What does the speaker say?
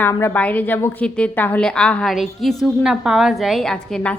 আমরা বাইরে যাব খেতে, তাহলে আহারে কি সুখ না পাওয়া যায়। আজকে।